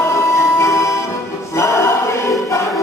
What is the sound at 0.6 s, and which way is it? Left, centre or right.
Music, left.